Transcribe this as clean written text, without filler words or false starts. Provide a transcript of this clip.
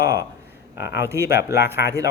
เอาที่แบบราคาที่เรา